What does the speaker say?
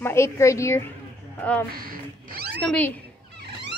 My 8th grade year. It's gonna be.